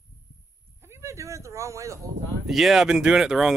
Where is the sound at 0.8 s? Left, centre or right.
Right.